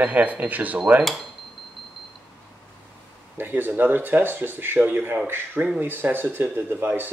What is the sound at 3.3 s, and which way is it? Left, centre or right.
Speech, right.